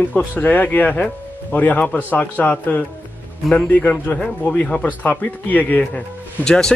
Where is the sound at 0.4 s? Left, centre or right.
Left.